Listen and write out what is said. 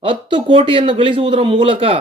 10 ಕೋಟಿಯನ್ನು ಗಳಿಸುವುದರ ಮೂಲಕ.